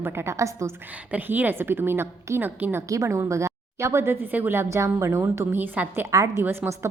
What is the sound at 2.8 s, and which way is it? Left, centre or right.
Speech, right.